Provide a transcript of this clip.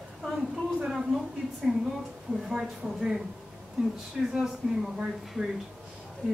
And those that have not eaten, Lord, provide for them. In Jesus' name have I prayed.